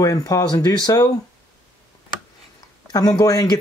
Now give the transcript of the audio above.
Go ahead and pause and do so. I'm going to go ahead and get